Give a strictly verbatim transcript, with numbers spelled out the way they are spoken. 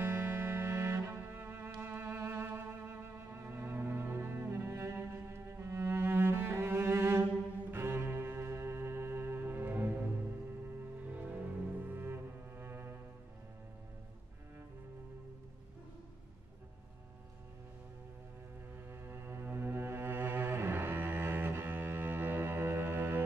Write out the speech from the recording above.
(no speech)